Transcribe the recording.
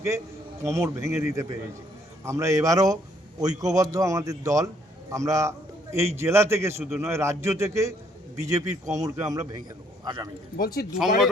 কোমর ভেঙে দিতে পেরেছি। আমরা এবারও ঐক্যবদ্ধ আমাদের দল, আমরা এই জেলা থেকে শুধু নয়, রাজ্য থেকে বিজেপির কোমরকে আমরা ভেঙে দেবো আগামী দিনে। বলছি।